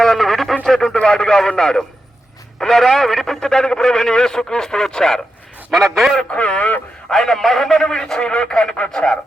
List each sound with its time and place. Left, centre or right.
0.0 s radio: centre
1.0 s speech: centre
5.7 s a man's voice: centre
6.3 s speech: left
7.1 s speech: centre